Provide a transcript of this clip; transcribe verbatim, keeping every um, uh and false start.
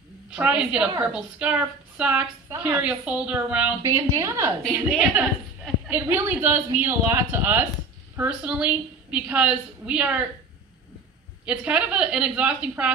Try and get a purple scarf, socks, Socks. Carry a folder around. Bandanas. Bandanas. It really does mean a lot to us personally because we are, it's kind of a, an exhausting process.